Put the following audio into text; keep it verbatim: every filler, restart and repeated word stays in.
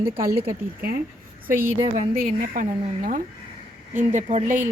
வந்து கல் கட்டியிருக்கேன். ஸோ இதை வந்து என்ன பண்ணணும்னா, இந்த பொடலையில்.